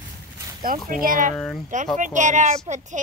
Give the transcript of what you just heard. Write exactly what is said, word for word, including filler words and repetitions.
Don't forget our, Corn, don't forget our popcorns. potato.